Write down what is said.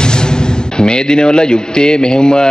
මේ දිනවල යුක්තියේ මෙහෙයුම.